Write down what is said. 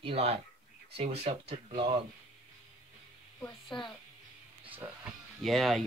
Eli, say what's up to the blog. What's up? What's up? Yeah.